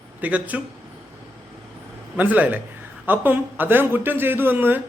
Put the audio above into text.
തികച്ചും മനസ്സിലായില്ലേ? അപ്പം അദ്ദേഹം കുറ്റം ചെയ്തു എന്ന്